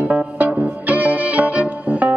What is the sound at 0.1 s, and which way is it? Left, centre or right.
Music, right.